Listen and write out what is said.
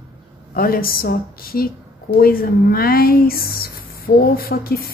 Olha só que coisa mais fofa que